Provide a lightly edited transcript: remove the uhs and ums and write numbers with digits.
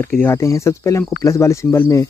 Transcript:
करके दिखाते हैं। सबसे पहले हमको प्लस वाले सिंबल में